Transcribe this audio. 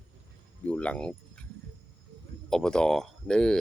อยู่หลัง อบตเด้อ